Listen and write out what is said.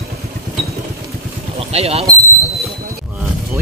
Hawak kayo, hawak. Mga